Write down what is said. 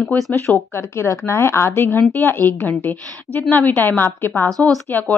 इनको इसमें सोक करके रखना है आधे घंटे या 1 घंटे, जितना भी टाइम आपके पास हो उसके अकॉर्डिंग।